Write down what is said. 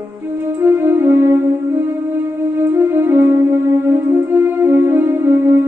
(no speech)